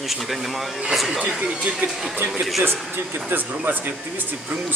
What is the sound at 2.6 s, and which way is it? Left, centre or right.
Speech, right.